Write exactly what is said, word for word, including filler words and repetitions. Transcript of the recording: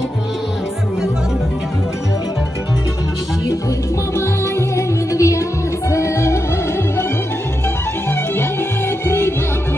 Față. Și cât mama e în viață, ea e prima.